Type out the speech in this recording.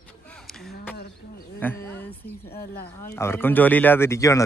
അവർക്കും ജോലിയില്ലാതെ ഇരിക്കുകയാണ്.